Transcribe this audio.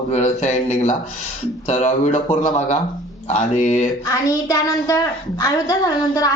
व्हिडिओच्या एंडिंगला. तर व्हिडिओ पूर्ण बघा आणि आणि त्यानंतर अयोध्या झाल्यानंतर.